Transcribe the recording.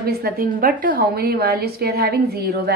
Is nothing but how many values we are having? 0.